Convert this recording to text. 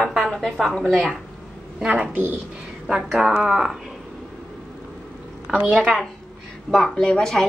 ปั๊มๆแล้วเป็นฟองออกมาเลยอะ น่ารักดี แล้วก็ เอางี้แล้วกัน บอกเลยว่าใช้